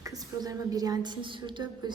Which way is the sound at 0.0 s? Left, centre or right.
Centre.